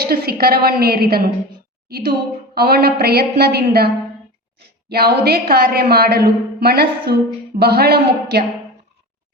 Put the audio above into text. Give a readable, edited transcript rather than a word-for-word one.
ಶಿಖರವನ್ನೇರಿದನು. ಇದು ಅವನ ಪ್ರಯತ್ನದಿಂದ. ಯಾವುದೇ ಕಾರ್ಯ ಮಾಡಲು ಮನಸ್ಸು ಬಹಳ ಮುಖ್ಯ.